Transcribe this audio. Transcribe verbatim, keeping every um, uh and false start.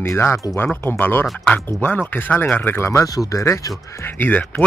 A cubanos con valor, a cubanos que salen a reclamar sus derechos y después